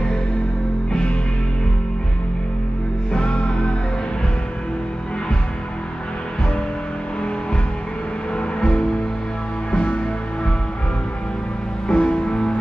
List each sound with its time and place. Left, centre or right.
3.1 s music: left
8.5 s music: left
11.9 s music: left